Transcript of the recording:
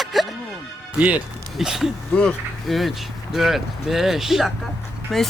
1, 2, Dur. 3, 4, 5. Bir dakika.